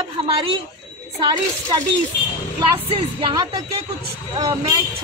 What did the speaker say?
हमारी सारी studies, classes, यहाँ तक के कुछ मैं एक